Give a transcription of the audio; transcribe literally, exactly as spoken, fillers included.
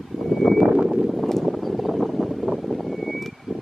(no speech)